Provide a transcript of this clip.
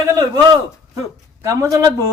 গেল হইব, কাম লাগবো।